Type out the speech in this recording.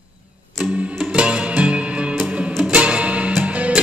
(no speech)